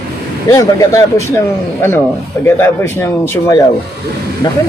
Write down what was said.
Yan, pagkatapos ng sumayaw, naku,